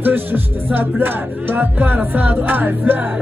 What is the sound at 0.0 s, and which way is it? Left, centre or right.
Music, right.